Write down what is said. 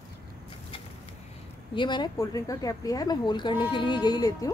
ये मैंने cold drink का कैप लिया है, मैं होल करने के लिए यही लेती हूँ।